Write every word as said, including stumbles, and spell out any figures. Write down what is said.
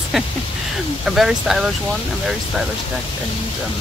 A very stylish one, a very stylish deck, and um,